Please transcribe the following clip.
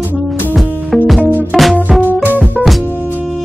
(no speech)